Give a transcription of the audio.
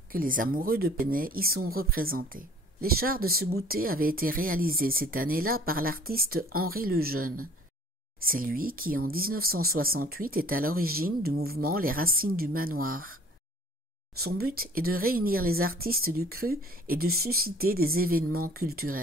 Que les amoureux de Peney y sont représentés. Les chars de ce goûter avaient été réalisés cette année-là par l'artiste Henri Lejeune. C'est lui qui, en 1968, est à l'origine du mouvement Les Racines du Manoir. Son but est de réunir les artistes du cru et de susciter des événements culturels.